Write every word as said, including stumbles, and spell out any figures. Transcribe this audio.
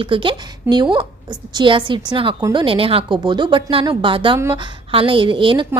ಮಿಲ್ಕ್ಗೆ ನೀವು ಚಿಯಾ ಸೀಡ್ಸ್ನ ಹಾಕ್ಕೊಂಡು ನೆನೆ ಹಾಕೋಬೋದು. ಬಟ್ ನಾನು ಬಾದಾಮ್ ಹಾಲನ್ನ ಏನಕ್ಕೆ.